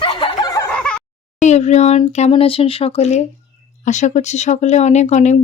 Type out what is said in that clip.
Everyone, কেমন আছেন সকলে? আশা করছি সকলে অনেক অনেক।